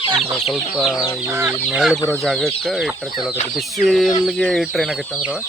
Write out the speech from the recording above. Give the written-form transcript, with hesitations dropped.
ಅಂದ್ರೆ ಸ್ವಲ್ಪ ಈ ನೆರಳು ಬರೋ ಜಾಗಕ್ಕೆ ಇಟ್ಟರೆ ಚಲೋ ಆಕೈತಿ. ಬಿಸಿಲಿಗೆ ಇಟ್ಟರೆ ಏನಾಕೈತೆ ಅಂದ್ರೆ.